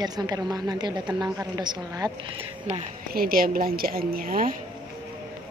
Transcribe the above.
Biar sampai rumah nanti udah tenang karena udah sholat. Nah, ini dia belanjaannya.